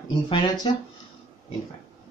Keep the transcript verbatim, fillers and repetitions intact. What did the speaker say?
Infinite છે, infinite.